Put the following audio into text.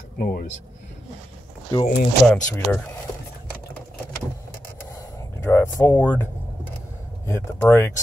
noise. Do it one more time, sweetheart. You drive forward, you hit the brakes.